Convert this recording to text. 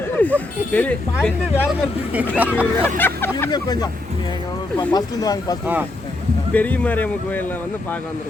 பெரிய இருங்க கொஞ்சம், ஃபர்ஸ்ட் இருந்து வாங்க, ஃபர்ஸ்ட். பெரிய மாரியம்மன் கோயிலில் வந்து பார்க்க.